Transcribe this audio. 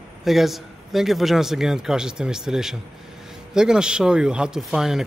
Hey guys, thank you for joining us again at Car System Installation. They're gonna show you how to find an